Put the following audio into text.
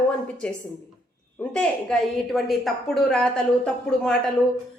అనిపించేసింది. అంతే. ఇంకా ఇటువంటి తప్పుడు రాతలు, తప్పుడు మాటలు.